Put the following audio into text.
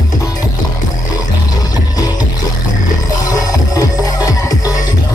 (no speech)